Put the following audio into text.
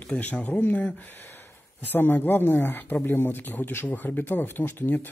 Конечно, огромная. Самая главная проблема таких вот дешевых орбиталок в том, что нет